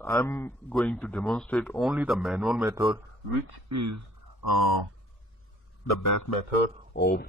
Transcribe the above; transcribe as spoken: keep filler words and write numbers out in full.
I'm going to demonstrate only the manual method, which is uh, the best method of.